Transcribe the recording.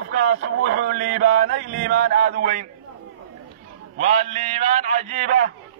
Qofkaas wuxuu liibaanay liibaan aad u weyn, waa liibaan cajiiba.